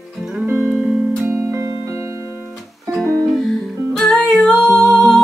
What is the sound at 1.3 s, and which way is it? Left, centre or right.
Music, right.